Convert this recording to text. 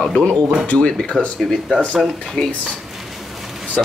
Now, don't overdo it, because if it doesn't taste